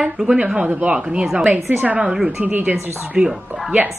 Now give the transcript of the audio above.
如果你有看我的 vlog，你也知道，每次下班我的 routine 第一件事就是遛狗。Yes。